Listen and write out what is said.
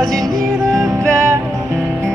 You need a bed.